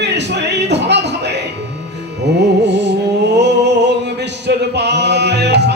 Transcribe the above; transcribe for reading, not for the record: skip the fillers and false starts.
এসো এই ধরাধামে। ও বিশ্বরূপায়।